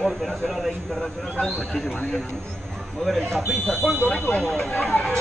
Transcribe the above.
Deporte nacional e internacional. Aquí se manejan. Mover el Saprissa, cuando rico.